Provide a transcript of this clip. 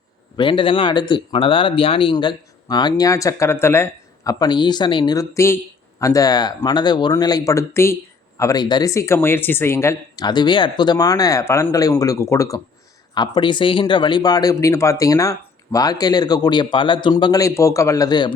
வேண்டதெல்லாம் அடுத்து மனதார தியானியுங்கள். ஆக்ஞா சக்கரத்தில் அப்பன் ஈசனை நிறுத்தி அந்த மனதை ஒருநிலைப்படுத்தி அவரை தரிசிக்க முயற்சி செய்யுங்கள். அதுவே அற்புதமான பலன்களை உங்களுக்கு கொடுக்கும். அப்படி செய்கின்ற வழிபாடு அப்படின்னு பார்த்தீங்கன்னா வாழ்க்கையில் இருக்கக்கூடிய பல துன்பங்களை போக்க வல்லது.